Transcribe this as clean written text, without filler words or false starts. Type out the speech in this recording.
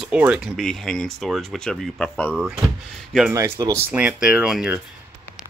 Or it can be hanging storage, whichever you prefer. You got a nice little slant there on your